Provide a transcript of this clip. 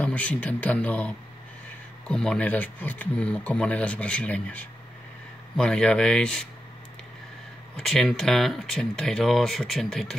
Estamos intentando con monedas brasileñas. Bueno, ya veis, 80, 82, 83.